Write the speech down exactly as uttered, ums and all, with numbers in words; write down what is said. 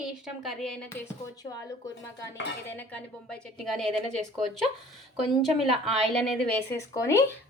ఇష్టం కర్రీ అయినా చేసుకోవచ్చు, ఆలు కుర్మా కానీ ఏదైనా కానీ, బొంబాయి చట్నీ కానీ ఏదైనా చేసుకోవచ్చు. కొంచెం ఇలా ఆయిల్ అనేది వేసేసుకొని.